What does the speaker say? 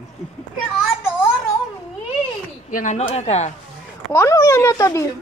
Ada orang ni. Yang anu ya kah? Anu ya nya tadi.